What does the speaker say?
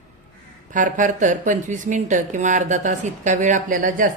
फार फार तर 25 मिनिटं किंवा अर्धा तास इतका वेळ आपल्याला जास्त.